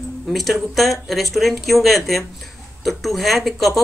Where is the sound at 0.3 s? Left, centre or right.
Centre.